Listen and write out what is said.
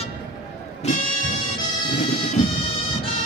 (no speech)